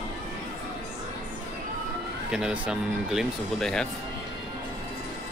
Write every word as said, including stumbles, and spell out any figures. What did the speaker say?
You can have some glimpse of what they have.